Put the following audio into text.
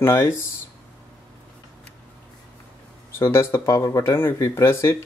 Nice. So that's the power button. If we press it,